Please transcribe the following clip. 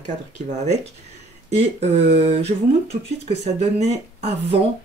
Cadre qui va avec. Et je vous montre tout de suite ce que ça donnait avant.